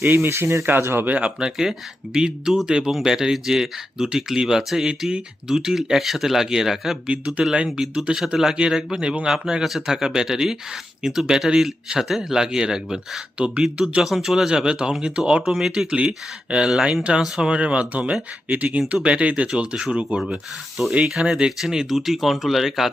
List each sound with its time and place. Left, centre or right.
0.0 s speech: right
0.6 s speech: right
1.0 s speech: right
1.4 s speech: centre
16.7 s speech: centre
17.0 s speech: centre
17.5 s speech: centre
19.5 s speech: centre
21.1 s speech: centre